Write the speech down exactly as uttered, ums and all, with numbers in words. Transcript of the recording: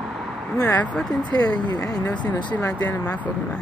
When I fucking tell you, I ain't never seen no shit like that in my fucking life.